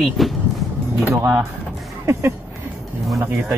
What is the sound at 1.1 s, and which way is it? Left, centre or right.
Speech, right.